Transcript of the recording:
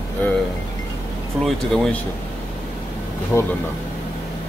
Fluid to the windshield. Okay, hold on now.